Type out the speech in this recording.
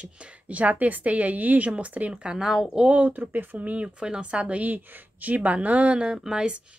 Já testei aí, já mostrei no canal outro perfuminho que foi lançado aí de banana, mas